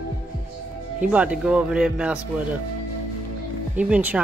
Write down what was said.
He about to go over there and mess with her. He been trying.